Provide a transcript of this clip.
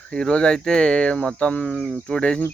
ఈరోజు అయితే మొత్తం 2 డేస్ నుంచి.